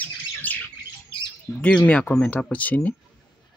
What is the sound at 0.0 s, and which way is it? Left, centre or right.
Squawk, left.